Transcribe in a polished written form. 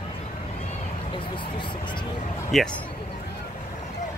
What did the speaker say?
Is this the 16? Yes.